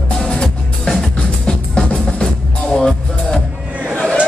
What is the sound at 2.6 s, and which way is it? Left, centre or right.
Music, centre.